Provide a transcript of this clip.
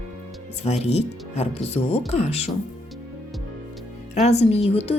Зваріть гарбузову кашу. Разом її готують.